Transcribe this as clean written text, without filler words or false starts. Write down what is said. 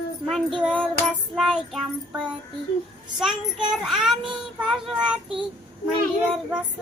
मांडीवर बसलाय गणपती, शंकर आणि पार्वती मांडीवर बसलाय.